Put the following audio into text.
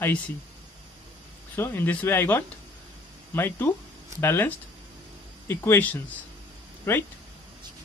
IC. So in this way I got my two balanced equations, right?